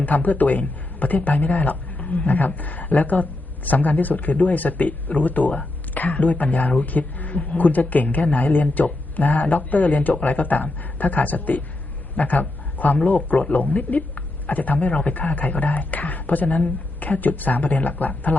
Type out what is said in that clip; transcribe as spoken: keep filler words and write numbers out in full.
ทำเพื่อตัวเองประเทศไปไม่ได้หรอกนะครับ แล้วก็สำคัญที่สุดคือด้วยสติรู้ตัว ค่ะ ด้วยปัญญารู้คิด คุณจะเก่งแค่ไหนเรียนจบนะฮะด็อกเตอร์เรียนจบอะไรก็ตาม ถ้าขาดสตินะครับ ความโลภโกรธหลงนิดๆอาจจะทำให้เราไปฆ่าใครก็ได้ ค่ะ เพราะฉะนั้นแค่จุดสามประเด็นหลักๆ ถ้าเรา